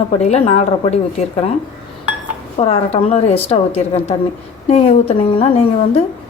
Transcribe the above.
படியில் 4.5 படி ஊற்றிருக்கிறேன். ஒரு அரை டம்ளர் எக்ஸ்ட்ரா ஊற்றிருக்கேன் தண்ணி. நீங்கள் ஊற்றுனீங்கன்னா நீங்கள் வந்து.